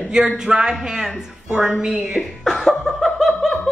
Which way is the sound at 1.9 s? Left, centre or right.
Right.